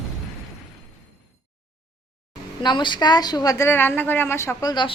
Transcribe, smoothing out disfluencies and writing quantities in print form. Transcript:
নমস্কার, সুভদ্রা রান্নাঘরে আমার সকল দর্শক।